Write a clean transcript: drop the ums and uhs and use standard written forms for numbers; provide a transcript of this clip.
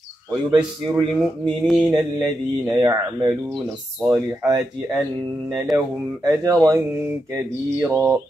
ويبشر المؤمنين الذين يعملون الصالحات أن لهم أجرا كبيرا.